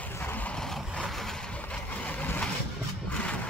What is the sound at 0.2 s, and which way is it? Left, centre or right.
Vehicle, left.